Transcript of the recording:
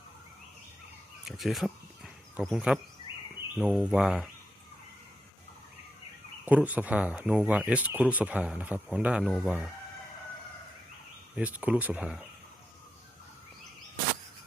โอเคครับ ขอบคุณครับ โนวา คุรุสภาโนวาเอสคุรุสภานะครับ Honda Nova S คุรุสภา